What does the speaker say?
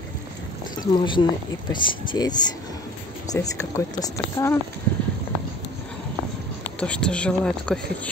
Тут можно и посидеть, взять какой-то стакан, то, что желает кофе.